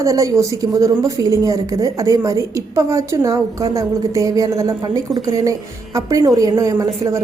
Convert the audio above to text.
அதெல்லாம் யோசிக்கும் போது ரொம்ப ஃபீலிங்காக இருக்குது. அதே மாதிரி இப்போவாச்சும் நான் உட்காந்து அவங்களுக்கு தேவையானதெல்லாம் பண்ணி கொடுக்குறேனே அப்படின்னு ஒரு எண்ணம் என் மனசில்.